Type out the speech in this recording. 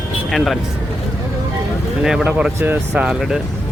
Entrance. പിന്നെ ഇവിടെ കുറച്ച് സാലഡ്.